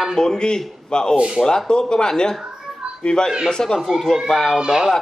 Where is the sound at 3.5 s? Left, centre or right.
Left.